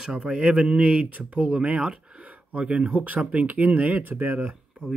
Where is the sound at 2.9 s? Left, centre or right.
Right.